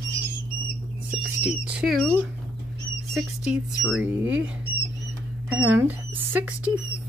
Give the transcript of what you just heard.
62, 63, and 64.